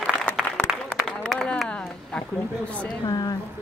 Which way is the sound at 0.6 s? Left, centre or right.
Centre.